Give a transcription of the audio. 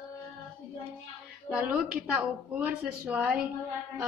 Lalu kita ukur sesuai.